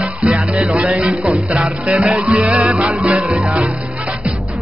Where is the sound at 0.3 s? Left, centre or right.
Right.